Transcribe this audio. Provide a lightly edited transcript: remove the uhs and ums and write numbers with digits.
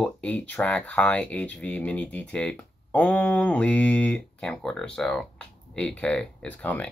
8-track high HV mini D tape only camcorder. So 8K is coming.